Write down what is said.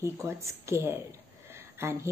He got scared and he